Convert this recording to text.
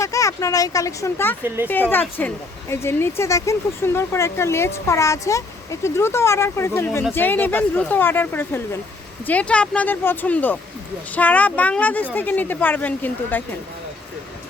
টাকায় আপনারা এই কালেকশনটা পেয়ে যাচ্ছেন। এই যে নিচে দেখেন খুব সুন্দর করে একটা লেজ করা আছে। একটু দ্রুত অর্ডার করে ফেলবেন, যেই নেবেন দ্রুত অর্ডার করে ফেলবেন, যেটা আপনাদের পছন্দ। সারা বাংলাদেশ থেকে নিতে পারবেন কিন্তু দেখেন।